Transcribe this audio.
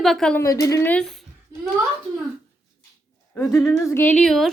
Bakalım ödülünüz. Nohut mu? Ödülünüz geliyor.